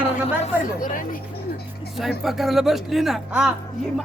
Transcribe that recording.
बाहेर पड भाऊ. स्वयंपाक करायला बसली ना. हा. ही.